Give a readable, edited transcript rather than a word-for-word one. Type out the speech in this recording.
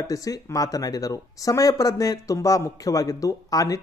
ಉದ್ಘಾಟಿಸಿ ಮಾತನಾಡಿದರು. ಸಮಯ ಪ್ರಜ್ಞೆ ತುಂಬಾ ಮುಖ್ಯವಾಗಿದ್ದು ಆ.